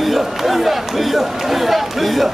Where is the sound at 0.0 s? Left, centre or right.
Centre.